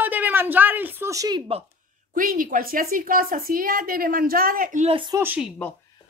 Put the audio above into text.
Deve mangiare il suo cibo, quindi qualsiasi cosa sia deve mangiare il suo cibo.